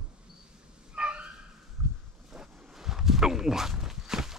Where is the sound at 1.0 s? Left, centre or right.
Right.